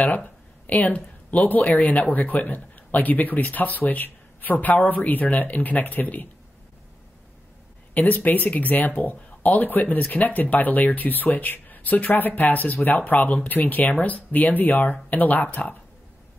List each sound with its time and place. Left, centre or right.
0.0 s speech: left
7.9 s speech: left